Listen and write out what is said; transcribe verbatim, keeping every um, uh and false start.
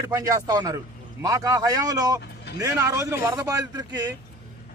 పనిచేస్తా ఉన్నారు. మాకు ఆ హయాంలో నేను ఆ రోజున వరద బాధితులకి.